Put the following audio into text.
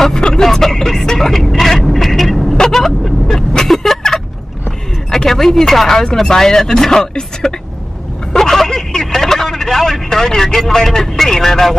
From the dollar store. I can't believe you thought I was going to buy it at the dollar store. You said you're going to the dollar store and you're getting vitamin C, and I thought,